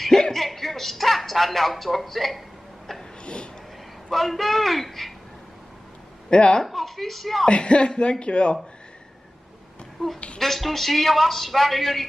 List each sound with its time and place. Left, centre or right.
0.2 s a sound: centre
4.1 s a man's voice: centre
6.3 s speech: left
6.6 s a man's voice: centre
7.4 s speech: left
10.0 s a man's voice: centre